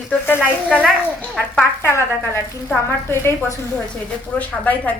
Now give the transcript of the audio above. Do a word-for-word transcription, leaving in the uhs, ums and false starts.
ভিতরটা light colour আর পাটটা আলাদা কালার, কিন্তু আমার তো এটাই পছন্দ হয়েছে যে পুরো সাদাই থাকবে।